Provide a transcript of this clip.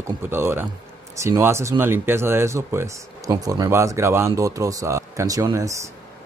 Computadora. Si no haces una limpieza de eso, pues conforme vas grabando otras canciones,